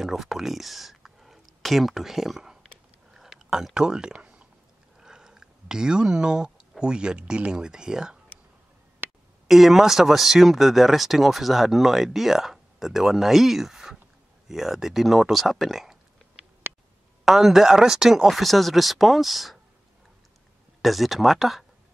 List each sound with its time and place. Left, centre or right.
0.0 s speech: centre
3.1 s a sound: centre
6.8 s speech: centre
9.5 s speech: centre
17.2 s speech: centre
18.2 s speech: centre
20.8 s speech: centre